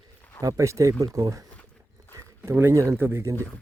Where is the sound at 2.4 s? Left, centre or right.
Right.